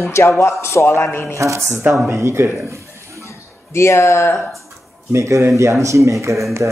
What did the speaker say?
Menjawab soalan ini. 他指到每一个人， Dia 每个人良心，每个人的。